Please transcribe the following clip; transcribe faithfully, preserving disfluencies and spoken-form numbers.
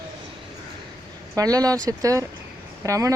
Vallalar Siddhar, Ramana.